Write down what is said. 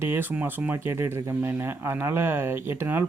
சும்மா சும்மா கேட்டுகிட்டு இருக்கமேன்னு. அதனால் 8 நாள்.